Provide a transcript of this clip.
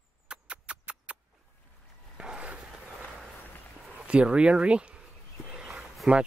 Thierry Henry. Match.